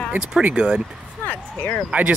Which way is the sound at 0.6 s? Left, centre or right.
Right.